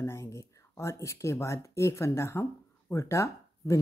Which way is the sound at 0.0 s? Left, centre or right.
Left.